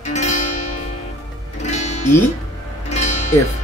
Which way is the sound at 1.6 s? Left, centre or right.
Left.